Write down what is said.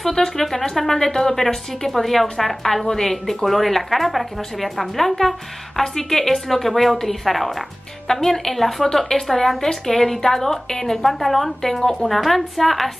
Fotos creo que no están mal de todo, pero sí que podría usar algo de color en la cara para que no se vea tan blanca, así que es lo que voy a utilizar ahora. También en la foto esta de antes que he editado, en el pantalón tengo una mancha, así.